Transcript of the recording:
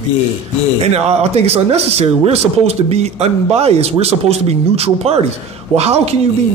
Yeah. And I think it's unnecessary. We're supposed to be unbiased. We're supposed to be neutral parties. Well, how can you be